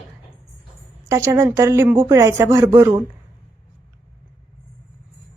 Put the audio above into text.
त्याच्यानंतर लिंबू पिळायचा भरभरून.